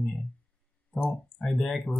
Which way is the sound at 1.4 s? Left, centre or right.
Centre.